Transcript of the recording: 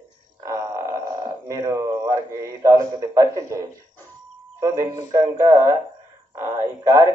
మీరు వారికి ఈ తాలూకు పరిచయం చేయొచ్చు. సో దీని ఇంకా ఈ కార్య.